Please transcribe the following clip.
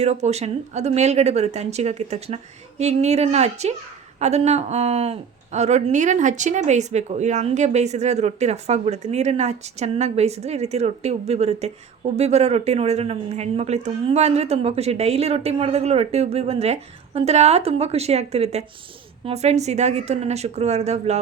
ಇರೋ ಪೋರ್ಷನ್ ಅದು ಮೇಲ್ಗಡೆ ಬರುತ್ತೆ ಹಂಚಿಗೆ ಹಾಕಿದ ತಕ್ಷಣ. ಈಗ ನೀರನ್ನು ಹಚ್ಚಿ ಅದನ್ನು ನೀರನ್ನು ಹಚ್ಚಿನೇ ಬೇಯಿಸಬೇಕು. ಈಗ ಹಂಗೆ ಬೇಯಿಸಿದ್ರೆ ಅದು ರೊಟ್ಟಿ ರಫ್ ಆಗಿಬಿಡುತ್ತೆ. ನೀರನ್ನು ಹಚ್ಚಿ ಚೆನ್ನಾಗಿ ಬೇಯಿಸಿದ್ರೆ ಈ ರೀತಿ ರೊಟ್ಟಿ ಉಬ್ಬಿ ಬರುತ್ತೆ. ಉಬ್ಬಿ ಬರೋ ರೊಟ್ಟಿ ನೋಡಿದ್ರೆ ನಮ್ಮ ಹೆಣ್ಮಕ್ಳಿಗೆ ತುಂಬ ಅಂದರೆ ತುಂಬ ಖುಷಿ. ಡೈಲಿ ರೊಟ್ಟಿ ಮಾಡಿದಾಗಲೂ ರೊಟ್ಟಿ ಉಬ್ಬಿ ಬಂದರೆ ಒಂಥರ ತುಂಬ ಖುಷಿ ಆಗ್ತಿರುತ್ತೆ. ಫ್ರೆಂಡ್ಸ್, ಇದಾಗಿತ್ತು ನನ್ನ ಶುಕ್ರವಾರದ ವ್ಲಾಗ್.